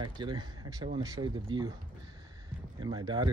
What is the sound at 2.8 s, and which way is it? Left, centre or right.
Speech, centre.